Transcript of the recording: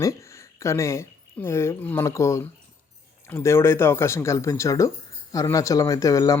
కానీ మనకు దేవుడైతే అవకాశం కల్పించాడు. అరుణాచలం అయితే వెళ్ళాం.